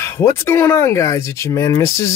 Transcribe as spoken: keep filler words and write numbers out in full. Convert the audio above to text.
What's going on, guys? It's your man, Mister Z.